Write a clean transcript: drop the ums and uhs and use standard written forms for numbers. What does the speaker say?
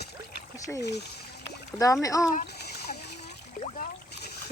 Kasi, dami oh.